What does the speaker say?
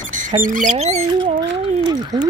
Hello.